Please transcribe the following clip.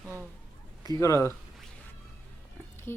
কি করো? কি?